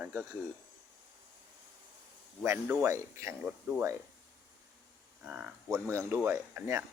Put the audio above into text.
มันก็คือ แว้นด้วยแข่งรถด้วย กวนเมืองด้วย อันเนี้ย